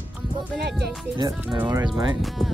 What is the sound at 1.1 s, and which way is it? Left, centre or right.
Speech, centre.